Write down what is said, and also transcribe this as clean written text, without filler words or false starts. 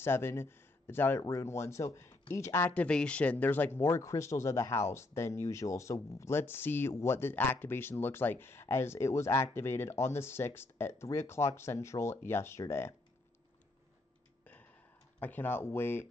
7. It's out at Rune 1. So each activation, there's like more crystals of the house than usual. So let's see what the activation looks like as it was activated on the 6th at 3 o'clock Central yesterday. I cannot wait.